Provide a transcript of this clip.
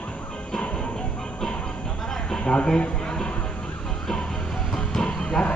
ดาวไป ยัด